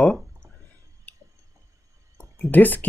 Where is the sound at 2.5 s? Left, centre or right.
Left.